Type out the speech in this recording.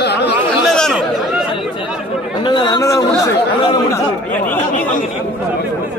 அன்னதானம். அன்னதானம் முடிச்சு, அன்னதானம் முடிச்சு.